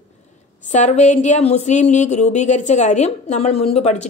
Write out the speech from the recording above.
സർവേന്ത്യ മുസ്ലിം league രൂപീകരിച്ച കാര്യം നമ്മൾ മുൻപ് പഠിച്ചിട്ടുണ്ട്.